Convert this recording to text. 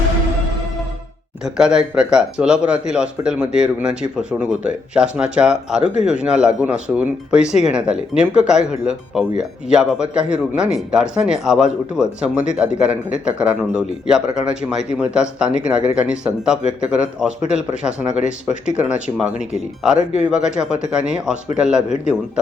धक्कादायक प्रकार. सोलापुरातील हॉस्पिटलमध्ये रुग्णांची फसवणूक होत आहे. शासनाच्या आरोग्य योजना लागू नसून पैसे घेण्यात आले. नेमकं काय घडलं पाहूया. याबाबत काही रुग्णांनी धाडसाने आवाज उठवत संबंधित अधिकाऱ्यांकडे तक्रार नोंदवली. या प्रकरणाची माहिती मिळताच स्थानिक नागरिकांनी संताप व्यक्त करत हॉस्पिटल प्रशासनाकडे स्पष्टीकरणाची मागणी केली. आरोग्य विभागाच्या पथकाने हॉस्पिटलला भेट देऊन.